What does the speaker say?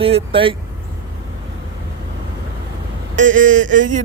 Did think. And you